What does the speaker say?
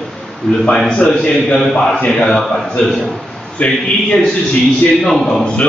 就是反射线跟法线要反射角。所以第一件事情，先弄懂所有。